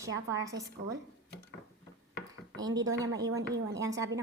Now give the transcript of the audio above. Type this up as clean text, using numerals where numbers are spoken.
Siya para sa school. Eh, hindi daw niya maiwan-iwan. Eh, ang sabi ng